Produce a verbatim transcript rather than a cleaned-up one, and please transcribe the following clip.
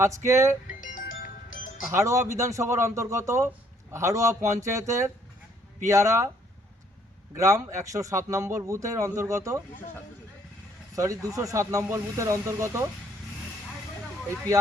আজকে হাড়োয়া বিধানসভার অন্তর্গত হাড়োয়া পঞ্চায়েতের পিয়ারা গ্রাম একশো সাত নম্বর বুথের অন্তর্গত, সরি, দুশো সাত নম্বর বুথের অন্তর্গত এই পিয়ারা।